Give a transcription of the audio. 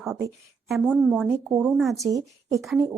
হবে। এমন মনে করো না যে এখানে।